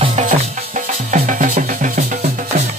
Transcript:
(no speech)